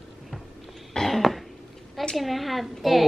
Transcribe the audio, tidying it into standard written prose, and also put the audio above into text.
I'm gonna have this.